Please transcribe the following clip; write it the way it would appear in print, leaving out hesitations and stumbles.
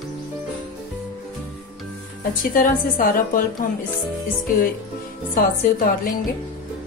अच्छी तरह से सारा पल्प हम इसके साथ से उतार लेंगे।